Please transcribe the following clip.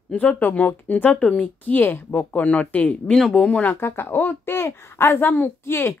Nzoto mikie bokono te. Bino bomona kaka o te, aza mokie.